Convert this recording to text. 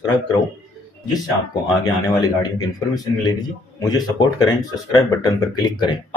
Subscribe करो, जिससे आपको आगे आने वाली गाड़ियों की इन्फॉर्मेशन मिलेगी जी। मुझे सपोर्ट करें, सब्सक्राइब बटन पर क्लिक करें।